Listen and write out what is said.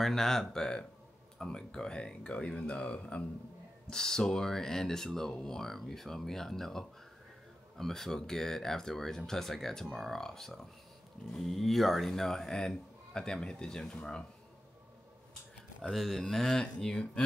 Or not, but I'm gonna go ahead and go, even though I'm sore and it's a little warm. You feel me? I know I'm gonna feel good afterwards, and plus I got tomorrow off, so you already know. And I think I'm gonna hit the gym tomorrow. Other than that, you.